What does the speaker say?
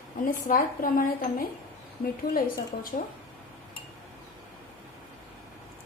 અને સ્વાદ પ્રમાણે તમે મીઠું લઈ શકો છો.